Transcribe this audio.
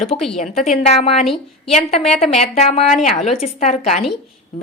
కడుపుకు ఎంత తిందామా అని, ఎంత మేత మేద్దామా అని ఆలోచిస్తారు. కానీ